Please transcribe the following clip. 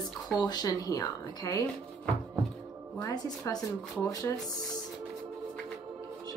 Caution here, okay? Why is this person cautious?